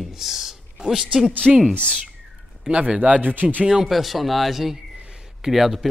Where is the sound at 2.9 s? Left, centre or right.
Right.